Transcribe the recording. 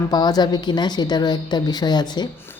পাওয়া যাবে কি না সেটারও একটা বিষয় আছে।